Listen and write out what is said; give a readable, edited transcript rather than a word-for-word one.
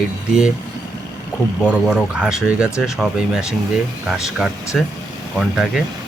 দিয়ে খুব বড় বড় ঘাস হয়ে গেছে, সব এই মেশিন দিয়ে ঘাস কাটছে কন্টাকে।